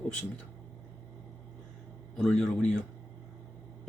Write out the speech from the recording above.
없습니다. 오늘 여러분이요.